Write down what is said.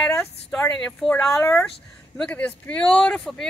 Starting at $4. Look at this beautiful, beautiful.